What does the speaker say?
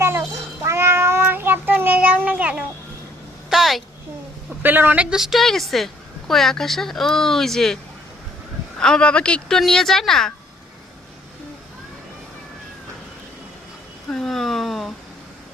কেন মানে আমাকে এত নিয়ে যাও না কেন? তাই পেলার অনেক দুষ্ট হয়ে গেছে। কই আকাশে? ওই যে আমার বাবাকে একটু নিয়ে যায় না। ও।